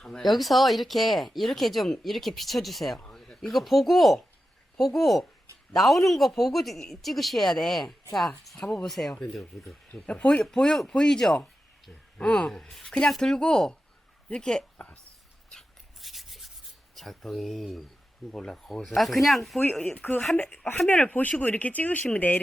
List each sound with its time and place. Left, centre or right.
0.0 s speech: centre
9.9 s speech: left
10.4 s speech: centre
12.7 s speech: centre
16.0 s rub: centre
16.9 s speech: centre
20.0 s speech: left